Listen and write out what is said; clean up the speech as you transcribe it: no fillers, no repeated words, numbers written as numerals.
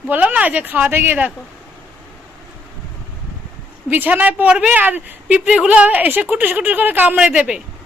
বললাম না যে খাওয়াতে গিয়ে দেখো বিছানায় পড়বে আর পিঁপড়েগুলো এসে কুটুস কুটুস করে কামড়ে দেবে।